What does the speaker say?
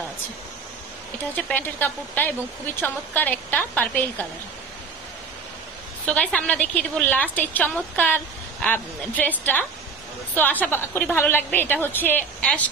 আছে। এটা হচ্ছে প্যান্টের কাপড়টা এবং খুবই চমৎকার একটা purple colour. So guys, আমরা দেখিয়ে দেবো লাস্ট এই চমৎকার ড্রেসটা। সো আশা করি ভালো লাগবে। এটা হচ্ছে অ্যাশ।